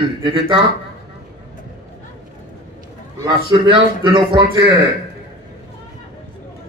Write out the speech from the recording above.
De l'État, la surveillance de nos frontières.